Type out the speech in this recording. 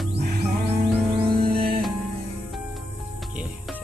Okay.